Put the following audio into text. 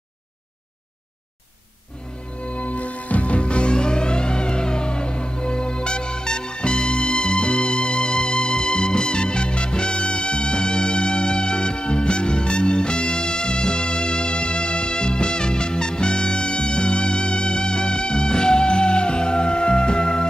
(no speech)